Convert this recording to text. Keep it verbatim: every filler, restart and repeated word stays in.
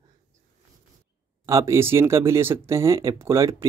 आप एशियन का भी ले सकते हैं, एपकोलाइट।